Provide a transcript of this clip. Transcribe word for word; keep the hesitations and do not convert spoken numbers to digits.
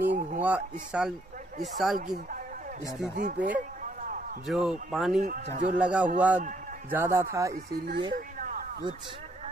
हुआ इस साल इस साल की स्थिति पे जो पानी जो लगा हुआ ज़्यादा था, इसीलिए कुछ।